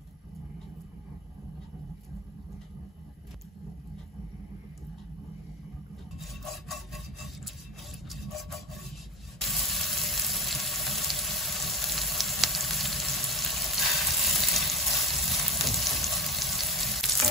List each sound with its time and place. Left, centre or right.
6.1 s rub: centre
8.1 s sawing: centre
9.4 s water tap: centre